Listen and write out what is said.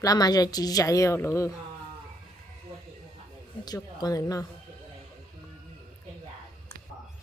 Là mà giờ chỉ dạy rồi luôn. Chút con này nó.